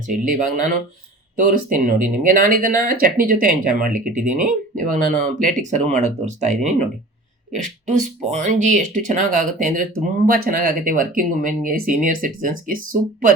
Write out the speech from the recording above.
ಇಡ್ಲಿ ಇವಾಗ ನಾನು ತೋರಿಸ್ತೀನಿ ನೋಡಿ ನಿಮಗೆ. ನಾನು ಇದನ್ನು ಚಟ್ನಿ ಜೊತೆ ಎಂಜಾಯ್ ಮಾಡಲಿಕ್ಕೆ ಇಟ್ಟಿದ್ದೀನಿ. ಇವಾಗ ನಾನು ಪ್ಲೇಟಿಗೆ ಸರ್ವ್ ಮಾಡೋದು ತೋರಿಸ್ತಾ ಇದ್ದೀನಿ ನೋಡಿ. ಎಷ್ಟು ಸ್ಪಾಂಜಿ, ಎಷ್ಟು ಚೆನ್ನಾಗಾಗುತ್ತೆ ಅಂದರೆ ತುಂಬ ಚೆನ್ನಾಗಾಗುತ್ತೆ. Working ವುಮೆನ್ಗೆ, senior ಸಿಟಿಸನ್ಸ್ಗೆ super.